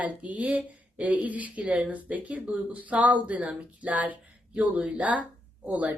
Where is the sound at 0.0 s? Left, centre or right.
Right.